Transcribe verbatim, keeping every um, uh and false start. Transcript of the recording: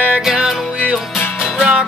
Wagon wheel. Rock.